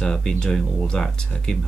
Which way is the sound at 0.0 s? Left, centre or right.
Centre.